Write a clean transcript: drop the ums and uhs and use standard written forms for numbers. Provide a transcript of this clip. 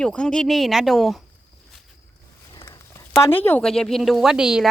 อยู่ข้างที่นี่นะดู ตอนที่อยู่กับยายพินดูว่าดีแล้ว